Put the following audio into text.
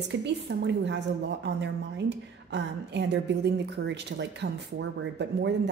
This could be someone who has a lot on their mind, and they're building the courage to like come forward. But more than